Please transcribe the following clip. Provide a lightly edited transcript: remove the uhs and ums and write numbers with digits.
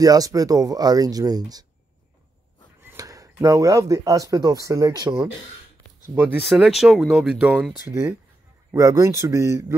The aspect of arrangement. Now we have the aspect of selection, but the selection will not be done today. We are going to be